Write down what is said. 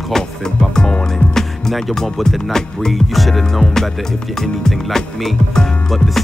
Coffin by morning. Now you're one with the night breed. You should've known better if you're anything like me. But the